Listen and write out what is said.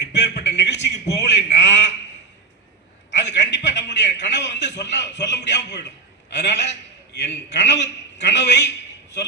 இப்பேற்பட்ட நிகழ்ச்சிக்கு போகலைன்னா அது கண்டிப்பா நம்முடைய கனவை வந்து சொல்ல முடியாம போயிடும். அதனால என் கனவை சொல்ல.